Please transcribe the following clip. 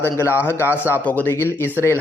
மாதங்களாக காசா பகுதியில் இஸ்ரேல்